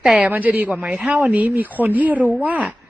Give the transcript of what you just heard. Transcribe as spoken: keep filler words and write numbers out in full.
แต่มันจะดีกว่าไหมถ้าวันนี้มีคนที่รู้ว่า